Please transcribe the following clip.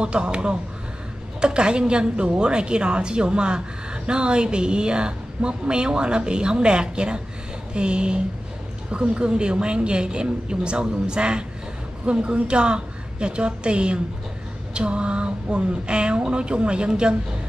Tổ đồ, tất cả dân dân đũa này kia nọ, ví dụ mà nó hơi bị móp méo hoặc là bị không đạt vậy đó thì cô Kim Cương đều mang về để em dùng sâu dùng xa. Cô Kim Cương cho và cho tiền, cho quần áo, nói chung là dân dân.